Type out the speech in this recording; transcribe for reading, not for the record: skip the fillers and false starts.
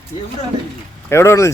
എവിടെ വേണമെങ്കിലും.